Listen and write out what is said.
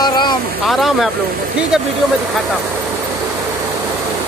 आराम है आप लोगों को। ठीक है, वीडियो में दिखाता हूँ।